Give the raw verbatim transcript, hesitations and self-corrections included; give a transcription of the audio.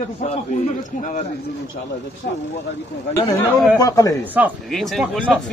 صافي حنا غادي نقولوا ان شاء الله داك الشيء هو غادي يكون غادي. أنا هنا ونبقى قليل. صافي. غير تنقول لك.